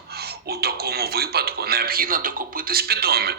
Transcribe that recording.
У такому випадку необхідно докупити спідометр.